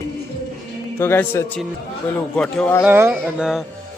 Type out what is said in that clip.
તો ગાઈસ, સચિન પેલું ગોઠિયો વાળા અને.